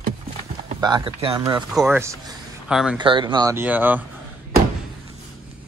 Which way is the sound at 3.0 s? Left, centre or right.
Centre.